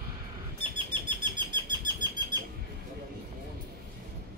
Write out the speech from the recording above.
(no speech)